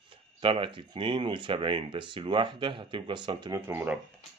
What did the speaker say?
طلعت 72، بس الواحدة هتبقى سنتيمتر مربع.